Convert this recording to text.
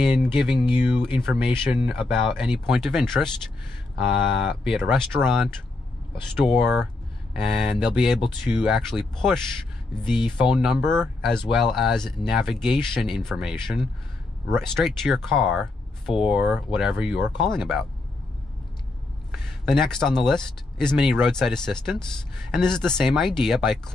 In giving you information about any point of interest, be it a restaurant, a store, and they'll be able to actually push the phone number as well as navigation information straight to your car for whatever you're calling about. The next on the list is Mini Roadside Assistance, and this is the same idea. By